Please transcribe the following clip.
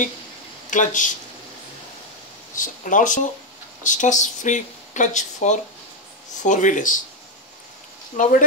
Clutch and also stress-free clutch for four-wheelers. Nowadays,